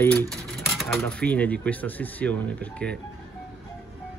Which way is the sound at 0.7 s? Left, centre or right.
Centre.